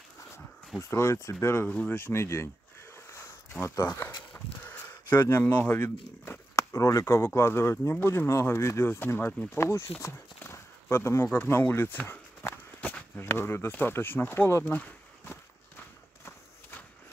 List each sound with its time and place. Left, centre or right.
0.8 s speech: left
1.7 s speech: left
2.0 s speech: left
3.6 s speech: left
4.0 s a sound: left
6.5 s speech: left
9.9 s walk: left
11.3 s speech: left
12.1 s walk: left
13.1 s speech: left
14.6 s a sound: left